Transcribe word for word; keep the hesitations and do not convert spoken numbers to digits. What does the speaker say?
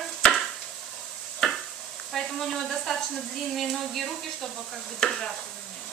Поэтому у него достаточно длинные ноги и руки, чтобы как бы держаться за нее.